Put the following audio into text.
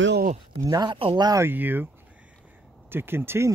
Will not allow you to continue.